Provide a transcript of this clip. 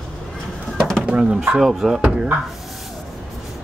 Run themselves up here.